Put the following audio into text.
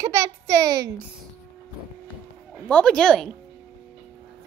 Competitors. What are we doing?